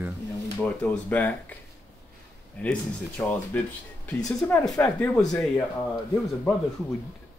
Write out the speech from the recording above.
You know, we brought those back. And this is a Charles Bibbs piece. As a matter of fact, there was a brother who would.